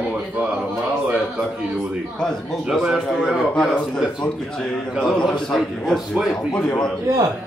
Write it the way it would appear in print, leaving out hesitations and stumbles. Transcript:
Moj paro, malo je takvi ljudi. Pazi, mogu sam Džaba ja što ja ove pare ostaviti kod kuće i onda Kad on hoće da ide, on svoje priče. Bolje ovako. Ja.